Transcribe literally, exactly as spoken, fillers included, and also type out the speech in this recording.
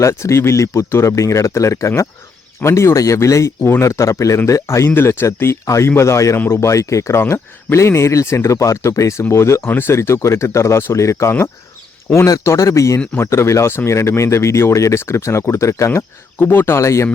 ஸ்ரீவில்லிபுத்தூர் அப்படிங்கிற இடத்துல இருக்காங்க. வண்டியுடைய விலை ஓனர் தரப்பிலிருந்து ஐந்து லட்சத்தி ஐம்பதாயிரம் ரூபாய் கேட்குறாங்க. விலை நேரில் சென்று பார்த்து பேசும்போது அனுசரித்து குறைத்து தரதா சொல்லியிருக்காங்க. ஓனர் தொடர்பு எண் மற்றும் விலாசம் இரண்டுமே இந்த வீடியோவுடைய டிஸ்கிரிப்ஷனில் கொடுத்துருக்காங்க. குபோட்டால எம்.